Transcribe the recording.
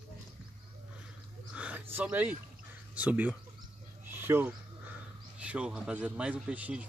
Sobe aí. Subiu. Show. Show, rapaziada. Mais um peixinho de